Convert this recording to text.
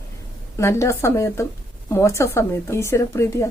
നല്ല സമയത്തും മോശ സമയത്തും ഈശ്വരപ്രീതി.